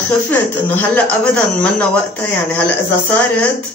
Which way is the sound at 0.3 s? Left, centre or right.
Centre.